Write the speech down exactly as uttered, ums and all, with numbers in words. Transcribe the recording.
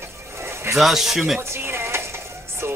ザ・シュメ。